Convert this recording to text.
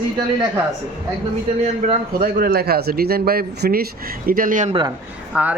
Italy লেখা আছে, একদম ইটালিয়ান ব্র্যান্ড খোদাই করে লেখা আছে, design by finish Italian brand. R.